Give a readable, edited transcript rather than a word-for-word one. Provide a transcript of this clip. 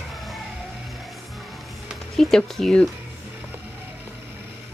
She's so cute.